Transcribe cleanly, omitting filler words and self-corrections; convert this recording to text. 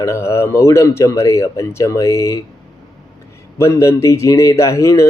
મૌઢમ ચ મરે પંચમયે. વંદંતી જીણે દાહિણ.